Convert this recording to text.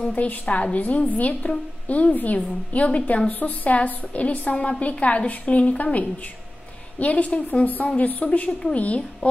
Testados in vitro e in vivo e, obtendo sucesso, eles são aplicados clinicamente. E eles têm função de substituir.